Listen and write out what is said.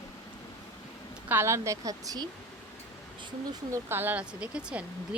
Colour দেখাচ্ছি, সুন্দর সুন্দর কালার আছে, দেখেছেন?